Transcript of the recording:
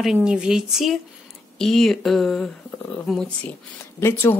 В яйці і в муці. Для цього